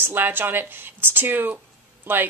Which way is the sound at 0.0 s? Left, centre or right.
Right.